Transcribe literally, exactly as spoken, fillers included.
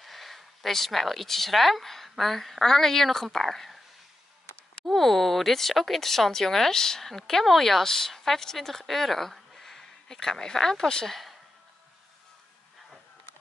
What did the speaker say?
Deze is mij wel ietsjes ruim, maar er hangen hier nog een paar. Oeh, dit is ook interessant, jongens. Een cameljas, vijfentwintig euro. Ik ga hem even aanpassen.